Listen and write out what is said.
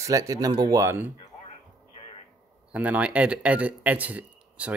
Selected number 1, and then I